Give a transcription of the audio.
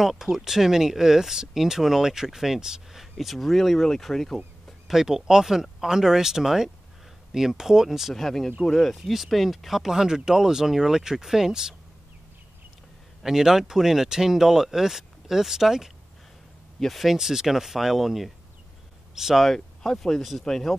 Not put too many earths into an electric fence. It's really, really critical. People often underestimate the importance of having a good earth. You spend a couple of hundred dollars on your electric fence and you don't put in a $10 earth stake, your fence is going to fail on you. So hopefully this has been helpful.